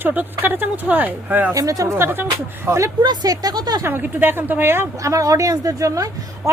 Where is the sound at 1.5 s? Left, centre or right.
Right.